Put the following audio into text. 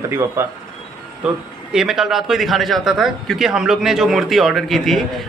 गणपति बप्पा। तो ये मैं कल रात को ही दिखाना चाहता था, क्योंकि हम लोग ने जो मूर्ति ऑर्डर की थी।